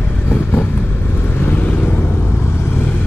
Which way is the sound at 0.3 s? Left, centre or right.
Left.